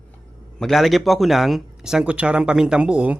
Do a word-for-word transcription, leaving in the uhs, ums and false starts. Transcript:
Maglalagay po ako ng isang kutsarang pamintang buo.